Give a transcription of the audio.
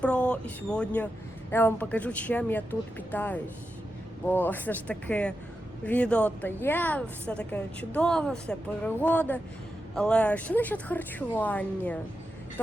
Про, і сьогодні я вам покажу, чим я тут питаюсь. Бо все ж таки відео то є, все таке чудове, все природа. Але що насчет харчування?